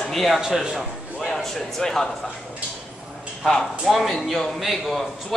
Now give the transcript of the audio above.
你要吃什么？我要吃最好的饭。好，我们有美国最。